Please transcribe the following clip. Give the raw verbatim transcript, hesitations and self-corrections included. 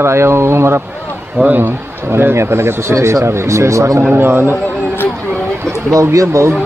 Ayaw humarap. Ano, wala niya talaga to si Cesar. Eh. Cesar Iniiwasan. Muñano. Baog yan, baog.